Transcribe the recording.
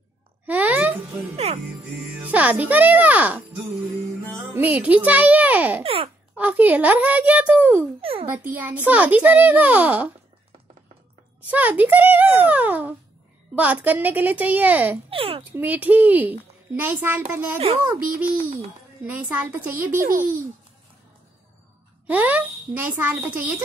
हैं? शादी करेगा? मीठी चाहिए? अकेला रह गया तू। बतियाने शादी करेगा? शादी करेगा? बात करने के लिए चाहिए मीठी। नए साल पर ले दूं बीवी, नए साल पर चाहिए बीवी। हैं? नए साल पर चाहिए।